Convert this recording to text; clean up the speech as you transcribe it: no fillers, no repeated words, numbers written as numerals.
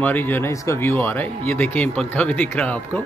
हमारी जो है ना इसका व्यू आ रहा है। ये देखें पंखा भी दिख रहा है आपको।